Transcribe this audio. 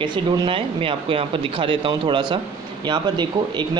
कैसे ढूंढना है मैं आपको यहाँ पर दिखा देता हूँ थोड़ा सा। यहाँ पर देखो एक।